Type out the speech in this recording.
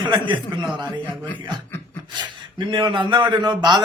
చేసుకున్నావు రా అగోరిగా. నిన్నేమన్నా అందమంటే నువ్వు బాధ.